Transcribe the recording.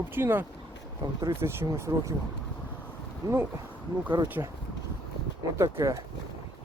Хлопчина, там 30 чимось років. Ну, короче, отаке.